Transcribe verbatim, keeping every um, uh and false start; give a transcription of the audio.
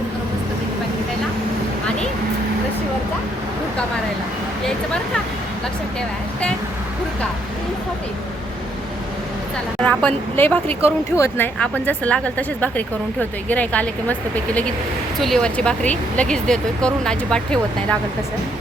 मस्तपैकी भाकरी खायला आणि रशीवरचा भुरका मारायला यायचं बरं का, लक्षात ठेवा. हॅशटॅग भुरका रील्ससाठी. चला, तर आपण लय भाकरी करून ठेवत नाही, आपण जसं लागेल तसेच भाकरी करून ठेवतोय. गिराईक आले की मस्तपैकी लगेच चुलीवरची भाकरी लगेच देतोय करून, अजिबात ठेवत नाही लागेल तसं.